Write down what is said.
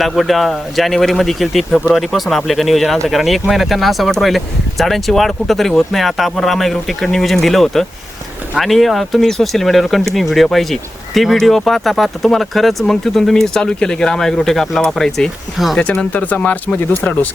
लागवड जानेवारीमध्ये केली ती फेब्रुवारीपासून आपल्याकडे नियोजन आलं होतं. कारण एक महिना त्यांना असं वाटू राहिलं झाडांची वाढ कुठंतरी होत नाही. आता आपण रामा ॲग्रोटेककडे नियोजन दिलं होतं आणि तुम्ही सोशल मीडियावर कंटिन्यू व्हिडिओ पाहिजे, ते व्हिडिओ पाहता पाहता तुम्हाला खरंच मग तिथून तुम्ही चालू केलं की रामा ॲग्रोटेक आपला वापरायचं आहे. त्याच्यानंतरचा मार्चमध्ये दुसरा डोस.